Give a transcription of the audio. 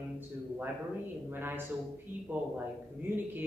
To library, and when I saw people like communicate.